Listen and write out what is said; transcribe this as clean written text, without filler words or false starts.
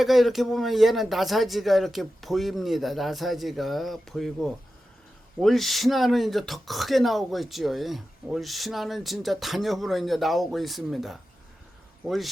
얘가 이렇게 보면 얘는 나사지가 이렇게 보입니다. 나사지가 보이고 올 신화는 이제 더 크게 나오고 있지요. 올 신화는 진짜 단엽으로 이제 나오고 있습니다. 올